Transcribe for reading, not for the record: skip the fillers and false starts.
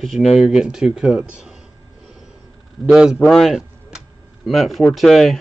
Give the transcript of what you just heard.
Because you know you're getting two cuts. Dez Bryant, Matt Forte.